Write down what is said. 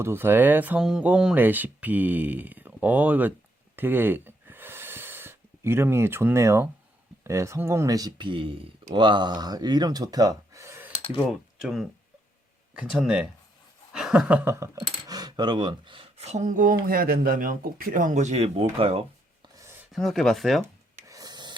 도사의 성공 레시피. 이거 되게 이름이 좋네요. 예, 성공 레시피. 와, 이름 좋다. 이거 좀 괜찮네. 여러분, 성공해야 된다면 꼭 필요한 것이 뭘까요? 생각해 봤어요?